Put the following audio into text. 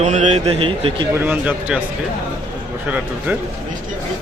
অনুযায়ী দেখি যে কী পরিমাণ যাত্রী আজকে বসুরহাট রুটে।